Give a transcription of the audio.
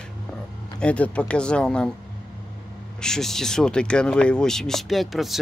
Этот показал нам 600 Conway 85%.